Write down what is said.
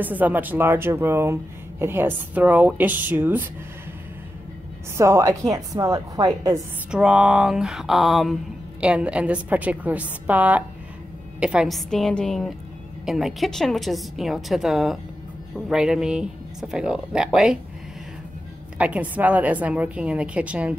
This is a much larger room. It has throw issues, so I can't smell it quite as strong. And this particular spot, if I'm standing in my kitchen, which is, you know, to the right of me, so if I go that way, I can smell it as I'm working in the kitchen.